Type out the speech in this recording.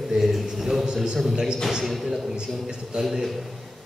Del licenciado José Luis Armendáriz, presidente de la Comisión Estatal de